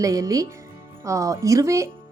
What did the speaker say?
ಜಿಲ್ಲೆಯಲ್ಲಿ ಇರುವೆ.